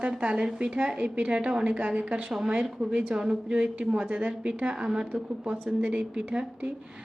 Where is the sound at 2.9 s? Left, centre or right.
Right.